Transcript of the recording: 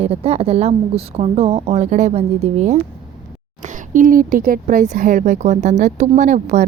ಇರುತ್ತೆ. ಅದೆಲ್ಲ ಮುಗಿಸ್ಕೊಂಡು ಒಳಗಡೆ ಬಂದಿದ್ದೀವಿ. ಇಲ್ಲಿ ಟಿಕೆಟ್ ಪ್ರೈಸ್ ಹೇಳಬೇಕು ಅಂತಂದರೆ ತುಂಬಾ.